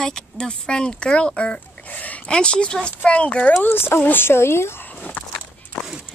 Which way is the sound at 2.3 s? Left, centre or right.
Centre.